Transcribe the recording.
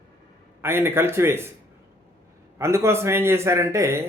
ఆయన్ని కలిచివేసి. అందుకోసం ఏం చేశారంటే,